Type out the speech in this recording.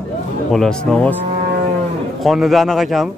Bolasi novvos. Qonida aniq ekanmi?